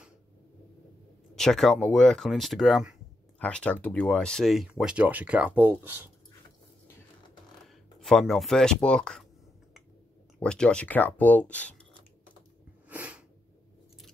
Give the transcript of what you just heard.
Check out my work on Instagram, hashtag WYC, West Yorkshire Catapults. Find me on Facebook, West Yorkshire Catapults.